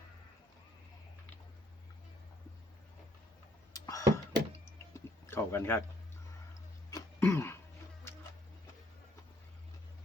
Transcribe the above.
เข้ากันครับ